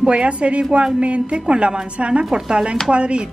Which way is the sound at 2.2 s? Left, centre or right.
Centre.